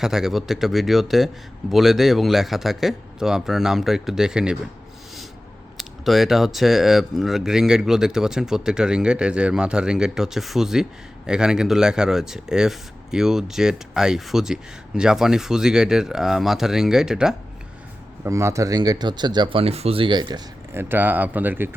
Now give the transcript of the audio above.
থাকে, প্রত্যেকটা ভিডিওতে বলে দেয় এবং লেখা থাকে, তো আপনার নামটা একটু দেখে নেবেন। তো এটা হচ্ছে রিং গাইডগুলো দেখতে পাচ্ছেন, প্রত্যেকটা রিং গাইড। এই যে মাথার রিং গাইডটা হচ্ছে ফুজি, এখানে কিন্তু লেখা রয়েছে FUZI Fuji, জাপানি ফুজি গাইডের মাথার রিং গাইড। এটা মাথার রিং গাইডটা হচ্ছে জাপানি ফুজি গাইডের। এটা আপনাদেরকে একটু